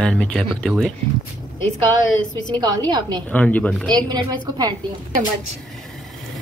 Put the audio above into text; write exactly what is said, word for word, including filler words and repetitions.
Pan में चाय पकते हुए। इसका स्विच निकाल लिया आपने? हाँ जी, बंद कर। एक मिनट में इसको फेंटती हूँ। चम्मच।